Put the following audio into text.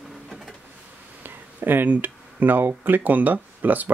And now click on the plus button.